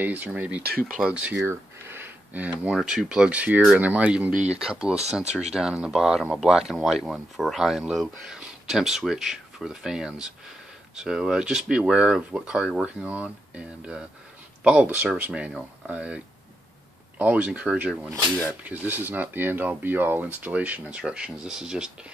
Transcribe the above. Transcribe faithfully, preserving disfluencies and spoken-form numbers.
There may be two plugs here and one or two plugs here, and there might even be a couple of sensors down in the bottom, a black and white one for high and low temp switch for the fans. So uh, just be aware of what car you're working on and uh, follow the service manual. I always encourage everyone to do that because this is not the end-all be-all installation instructions. This is just